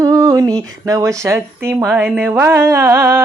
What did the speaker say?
नवशक्ती मानवा.